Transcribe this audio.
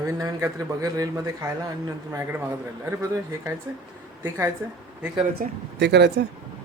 नवीन नवीन काहीतरी बघेल रीलमध्ये खायला आणि नंतर माझ्याकडे मागत राहील, अरे प्रथमेश, हे खायचं, ते खायचं, हे करायचं, ते करायचं.